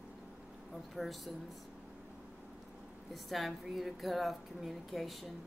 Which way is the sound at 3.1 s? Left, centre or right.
Centre.